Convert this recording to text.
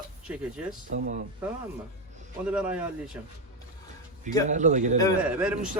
Çekeceğiz. Tamam. Tamam mı? Onu ben ayarlayacağım. Bir gün ayarla da gelelim. Evet. Benim usta.